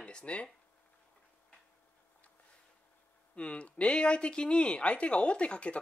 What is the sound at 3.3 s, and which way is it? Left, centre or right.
Speech, left.